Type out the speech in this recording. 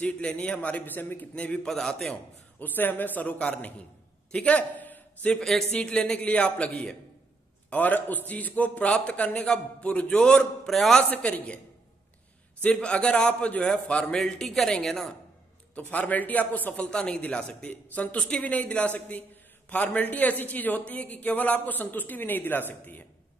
Seat लेनी है, हमारे विषय में कितने भी पद आते हो उससे हमें सरोकार नहीं, ठीक है। सिर्फ एक सीट लेने के लिए आप लगी है और उस चीज को प्राप्त करने का पुरजोर प्रयास करिए। सिर्फ अगर आप जो है फॉर्मेलिटी करेंगे ना तो फॉर्मेलिटी आपको सफलता नहीं दिला सकती, संतुष्टि भी नहीं दिला सकती। फॉर्मेलिटी ऐसी चीज होती है कि केवल आपको संतुष्टि भी नहीं दिला सकती है।